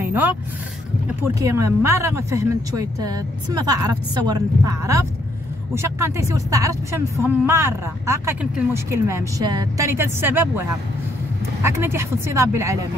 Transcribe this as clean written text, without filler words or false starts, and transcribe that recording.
Porque مرة ما فهمت شوية تسمى تعرفت تصور تعرفت وشقا انت يسور تعرفت باش نفهم مرة. اقا كنت المشكل ما مش الثاني تاع السبب وها. اكنت يحفظ سيدي ربي العالمين.